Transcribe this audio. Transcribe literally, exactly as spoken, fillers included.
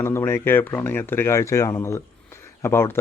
പതിനൊന്ന് മണിയൊക്കെ ആയപ്പോഴാണ് ഇങ്ങനത്തെ ഒരു കാഴ്ച കാണുന്നത്. അപ്പോൾ അവിടുത്തെ.